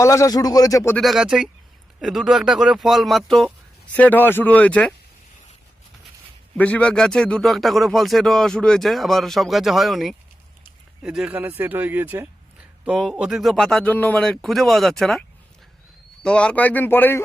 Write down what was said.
ফল আসা শুরু করেছে প্রতিটা গাছেই, এই দুটো একটা করে ফল মাত্র সেট হওয়া শুরু হয়েছে। বেশিরভাগ গাছেই দুটো একটা করে ফল সেট হওয়া শুরু হয়েছে, আবার সব গাছে হয়ও নি। এই যে এখানে সেট হয়ে গিয়েছে। তো অতিরিক্ত পাতার জন্য মানে খুঁজে পাওয়া যাচ্ছে না। তো আর কয়েকদিন পরেই।